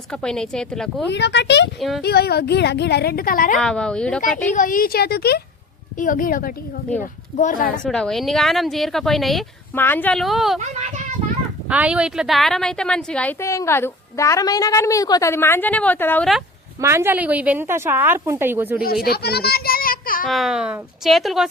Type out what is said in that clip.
కోసుకపోయినాయి చేతులకు. ఈడొకటి, ఇగో ఇగో గీడ గీడ రెడ్ కలర్. వావ్, ఈడొకటి. ఇగో ఈ చేతుకి, ఇగో గీడొకటి, ఇగో గీడ గోరకాడ. చూడవు ఎన్ని గానం జీరకపోయినాయి మాంజలు. ఇగో ఇట్లా దారం అయితే మంచిగా అయితే ఏం కాదు, దారం అయినా కానీ మీదకి పోతుంది, మాంజనే పోతుంది. అవురా మాంజలు ఇగో ఇవి ఎంత షార్ప్ ఉంటాయి. ఇగో చూడు, ఇగో ఇది ఎట్లుంది. చేతులు.